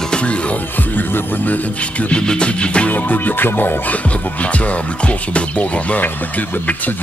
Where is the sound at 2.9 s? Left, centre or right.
Left.